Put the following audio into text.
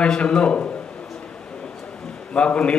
సమావేశంలో మాకు.